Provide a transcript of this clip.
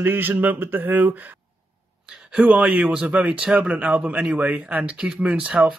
Disillusionment with The Who. Who Are You was a very turbulent album anyway, and Keith Moon's health